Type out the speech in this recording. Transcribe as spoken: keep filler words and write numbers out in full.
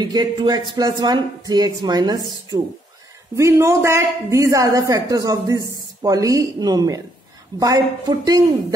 We get two x plus one, three x minus two. We know that these are the factors of this polynomial. By putting